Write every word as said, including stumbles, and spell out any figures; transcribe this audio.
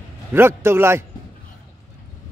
Rất tương lai.